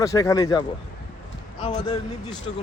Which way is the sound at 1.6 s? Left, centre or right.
Centre.